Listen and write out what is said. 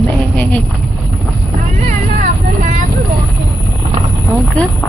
നോക്ക്.